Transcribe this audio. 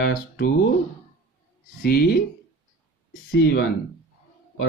2 C C1 और।